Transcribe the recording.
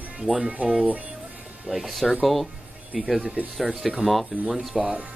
one whole like circle, because if it starts to come off in one spot,